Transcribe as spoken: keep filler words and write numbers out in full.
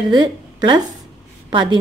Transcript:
Plus പതി.